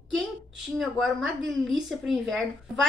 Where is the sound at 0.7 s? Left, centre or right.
Centre.